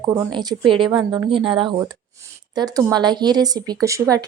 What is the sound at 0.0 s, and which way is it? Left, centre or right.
Speech, centre.